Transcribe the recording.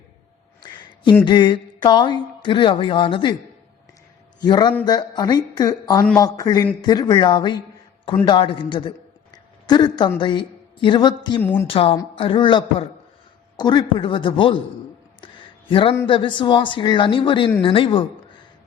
இன்று தாய் திரு அவையானது இறந்த அனைத்து ஆன்மாக்களின் திருவிழாவை கொண்டாடுகின்றது. திருத்தந்தை 23ஆம் அருளப்பர் குறிப்பிடுவது போல், இறந்த விசுவாசிகள் அனைவரின் நினைவு.